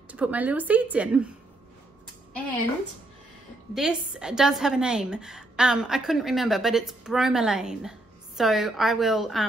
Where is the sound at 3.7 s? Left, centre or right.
Centre.